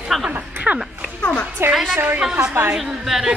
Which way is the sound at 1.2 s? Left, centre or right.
Left.